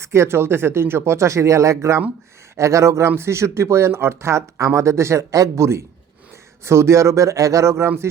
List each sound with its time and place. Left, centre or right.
0.0 s speech: right